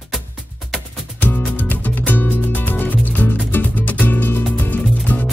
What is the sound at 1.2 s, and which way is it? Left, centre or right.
Music, left.